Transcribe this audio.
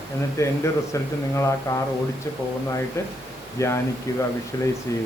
എന്നിട്ട് എന്റെ റിസൾട്ട് നിങ്ങൾ ആ കാർ ഓടിച്ച് പോകുന്നതായിട്ട് ധ്യാനിക്കുക, വിഷ്വലൈസ് ചെയ്യുക.